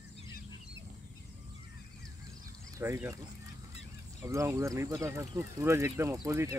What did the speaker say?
Try कर रहा हूँ। अब लोग उधर नहीं बता सकता, सूरज एकदम अपोजिट है।